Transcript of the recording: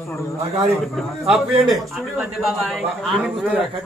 కానీ ఆపేయండి.